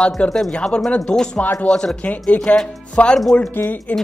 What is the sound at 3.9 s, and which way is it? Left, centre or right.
Speech, left.